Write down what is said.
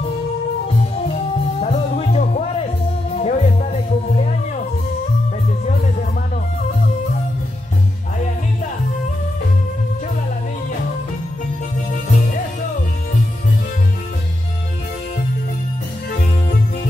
Saludos, Huicho Juárez, que hoy está de cumpleaños. Bendiciones, hermano. Ay, Anita, chula la niña. Eso.